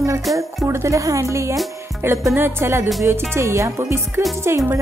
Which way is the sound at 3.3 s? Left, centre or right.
Right.